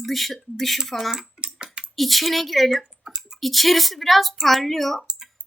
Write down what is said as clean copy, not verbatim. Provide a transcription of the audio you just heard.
Dışı falan. İçine girelim. İçerisi biraz parlıyor.